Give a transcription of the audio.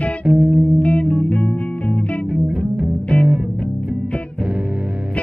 (no speech)